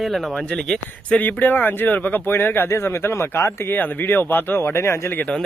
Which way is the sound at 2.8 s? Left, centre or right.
Left.